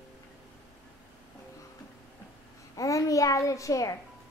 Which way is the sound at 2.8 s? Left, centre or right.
Left.